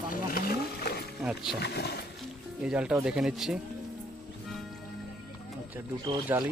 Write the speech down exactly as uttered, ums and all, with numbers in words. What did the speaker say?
আচ্ছা, এই জালটাও দেখে নিচ্ছি। আচ্ছা, দুটো জালই।